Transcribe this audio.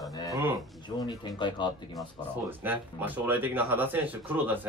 ね、非常に展開変わってきますから。そうですね。まあ将来的な羽田選手、黒田選